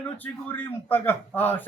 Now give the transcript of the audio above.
చిగురింపగా ఆశ.